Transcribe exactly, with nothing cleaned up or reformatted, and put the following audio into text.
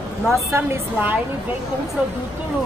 Nossa Miss Line vem com um produto.